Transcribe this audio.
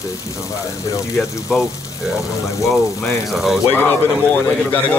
You know what I'm saying? But if you got to do both, I'm like, whoa, man. Waking up in the morning, you gotta go.